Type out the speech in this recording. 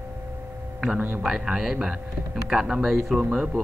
បាទ ខ្ញុំវាយហើយហើយ។ បាទ ខ្ញុំកាត់ដើម្បីស្រួលមើលព្រោះ។